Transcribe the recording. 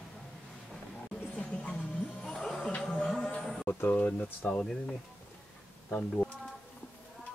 Antiseptik alami, efektif menghambat Foto notes tahun ini nih, tahun 2.